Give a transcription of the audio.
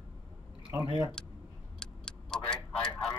I'm here. Okay, I'm